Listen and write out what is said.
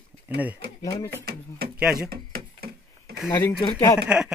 इन्ना दे। लाल मिर्च। क्या है जो? नारिंग चोर क्या?